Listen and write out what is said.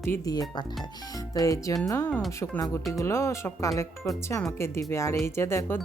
দিয়ে পাঠায়। তো এর জন্য শুকনা গুটিগুলো সব কালেক্ট করছে, আমাকে দিবে। আর এই যে দেখো।